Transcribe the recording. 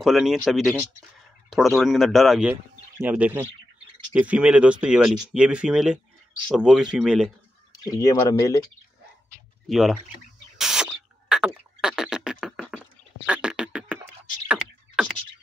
खोला नहीं है तभी देखें थोड़ा थोड़ा इनके अंदर डर आ गया है। यहाँ पे देख रहे हैं ये फीमेल है दोस्तों, ये वाली, ये भी फीमेल है और वो भी फीमेल है, और ये हमारा मेल है ये वाला।